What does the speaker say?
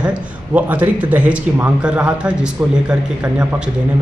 है वो अतिरिक्त दहेज की मांग कर रहा था, जिसको लेकर के कन्या पक्ष देने में।